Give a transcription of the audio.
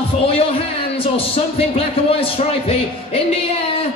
Or your hands or something black and white stripy in the air.